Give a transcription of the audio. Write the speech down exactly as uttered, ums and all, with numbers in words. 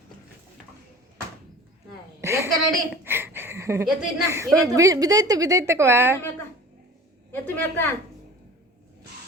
ಎತ್ತ ನಡಿ, ಎತ್ತು ಇದನ್ನ. ಬಿದ್ದೈತೆ ಬಿದ್ದೈತೆ ಕವಾ. ಎತ್ತು ಮೇಕ.